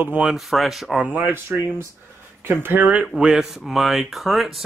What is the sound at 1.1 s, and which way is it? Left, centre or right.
Speech, right.